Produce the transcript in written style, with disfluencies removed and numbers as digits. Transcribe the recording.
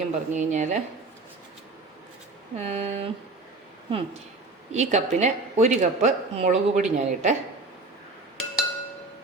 പറഞ്ഞു കഴിഞ്ഞാൽ ഈ കപ്പിന് 1 കപ്പ് മുളക് പൊടി ഞാനിട്ട്.